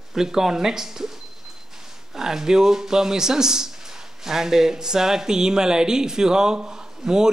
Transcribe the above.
Click on next and give permissions and select the email ID. If you have more